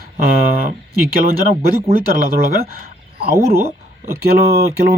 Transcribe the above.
ಈಗ ಕೆಲವೊಂದು ಜನ ಬದುಕಿ ಉಳಿತಾರಲ್ಲ, ಅದ್ರೊಳಗೆ ಅವರು ಕೆಲವೊಂದು.